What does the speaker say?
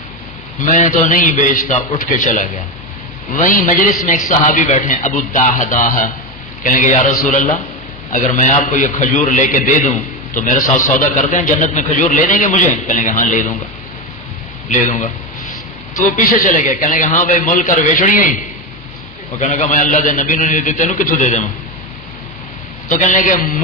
मैं तो नहीं बेचता, उठ के चला गया। वहीं मजलिस में एक सहाबी बैठे हैं, अबू दाहदाह, कहने लगे या रसूल अल्लाह, अगर मैं आपको ये खजूर लेके दे दूं तो मेरे साथ सौदा करते हैं, जन्नत में खजूर ले देंगे मुझे? कहने लगे हाँ ले दूंगा, ले दूंगा। तो वो पीछे चले गए, कहने लगे हाँ भाई मुल कर बेचनी है। वो कहने लगा मैं अल्लाह दे नबी नहीं दी, तेनू कित्थों दे देवां? तो कहने लगे।